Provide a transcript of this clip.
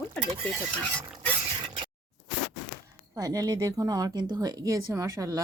আর দেখতেই থাকুন। ফাইনালি দেখুন আমার কিন্তু হয়ে গিয়েছে মাশাআল্লাহ।